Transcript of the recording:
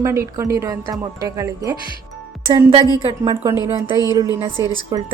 ಮಾಡಿ ಇಟ್ಕೊಂಡಿರುವಂಥ ಮೊಟ್ಟೆಗಳಿಗೆ ಸಣ್ಣದಾಗಿ ಕಟ್ ಮಾಡ್ಕೊಂಡಿರುವಂಥ ಈರುಳ್ಳಿನ ಸೇರಿಸ್ಕೊಳ್ತಾ.